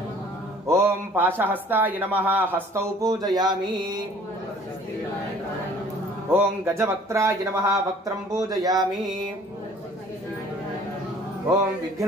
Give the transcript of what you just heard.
ఓం పాశహస్తాయ నమః హస్తౌ పూజయామి. ఓం గజవక్త్రాయ నమః వక్త్రం పూజయామి. ఓం విఘ్న.